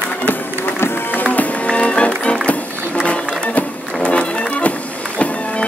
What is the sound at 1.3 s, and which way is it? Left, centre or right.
Music, left.